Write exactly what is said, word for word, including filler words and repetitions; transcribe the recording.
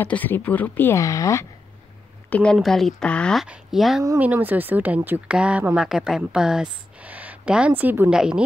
Ratus ribu rupiah dengan balita yang minum susu dan juga memakai pampers. Dan si bunda ini.